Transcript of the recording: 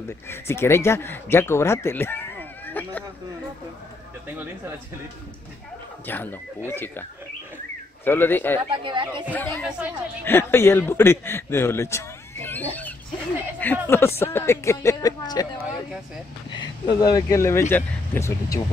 Si querés ya cobrátele. Ya tengo lista la chelita. Ya no, puchica. Solo di. Para que veas que sí tengo. Y el Bori de leche. No sabe qué le echa. No sabe qué le echa. Eso le echó.